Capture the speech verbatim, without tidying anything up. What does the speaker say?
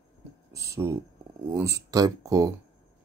So once you type call.